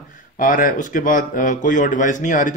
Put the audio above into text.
आ रहा है, उसके बाद कोई और डिवाइस नहीं आ रही।